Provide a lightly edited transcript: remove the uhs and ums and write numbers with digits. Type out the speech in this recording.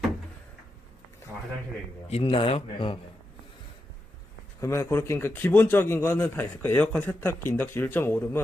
아, 화장실에 있네요. 있나요? 네. 어. 그러면 그렇게 그러니까 기본적인 거는 다 있을 거예요. 에어컨, 세탁기, 인덕션 1.5룸은.